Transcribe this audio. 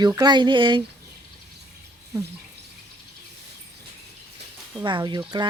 อยู่ใกล้นี่เอง บ่าวอยู่ใกล้